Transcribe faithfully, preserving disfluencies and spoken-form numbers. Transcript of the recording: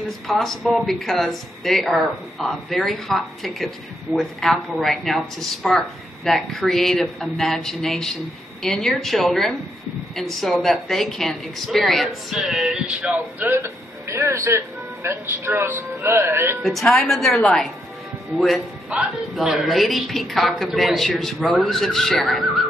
As possible, because they are a very hot ticket with Apple right now to spark that creative imagination in your children, and so that they can experience They shouted, music minstrels play. The time of their life with the Lady Peacock Adventures Rose of Sharon.